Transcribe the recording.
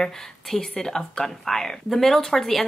Tasted of Gunfire. The middle towards the end